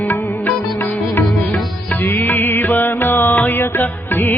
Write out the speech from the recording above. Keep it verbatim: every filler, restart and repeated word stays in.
జీవనాయక.